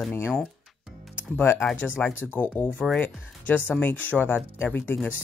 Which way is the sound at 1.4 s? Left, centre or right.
Left.